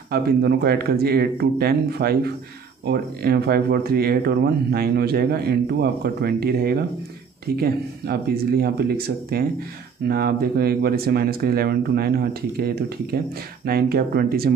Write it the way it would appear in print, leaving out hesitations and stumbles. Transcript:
आप इन दोनों को ऐड कर दीजिए, 8 2 10 5 और 5 4 3 8 और 1 9 हो जाएगा, इंटू आपका 20 रहेगा, ठीक है। आप इजीली यहाँ पे लिख सकते हैं ना। आप देखो एक बार इसे माइनस करें 11 2 9, हाँ ठीक है, ये तो ठीक है। 9 के आप 20 से।